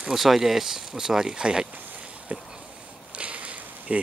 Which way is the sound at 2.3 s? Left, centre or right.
Right.